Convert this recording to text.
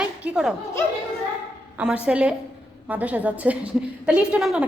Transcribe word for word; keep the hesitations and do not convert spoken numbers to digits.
কি করো? আমার ছেলে মাদ্রাসায় যাচ্ছে, তা লিফটে নামলো না।